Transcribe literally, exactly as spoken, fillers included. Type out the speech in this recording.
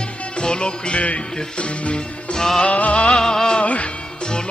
Όλο κλαίει και θρηνεί, αχ, όλο.